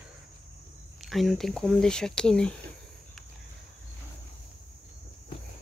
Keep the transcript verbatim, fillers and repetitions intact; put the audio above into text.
Aí não tem como deixar aqui, né?